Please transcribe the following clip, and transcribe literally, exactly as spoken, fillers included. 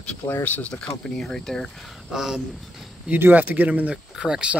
Polaris is the company right there. Um, you do have to get them in the correct size.